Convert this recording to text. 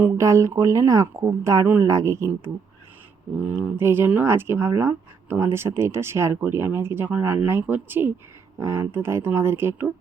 মুগ ডাল করলে না খুব দারুণ লাগে কিন্তু। সেই জন্য আজকে ভাবলাম তোমাদের সাথে এটা শেয়ার করি। আমি আজকে যখন রান্নাই করছি, তো তাই তোমাদেরকে একটু।